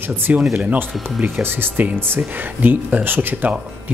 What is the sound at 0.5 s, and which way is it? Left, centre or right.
Speech, right.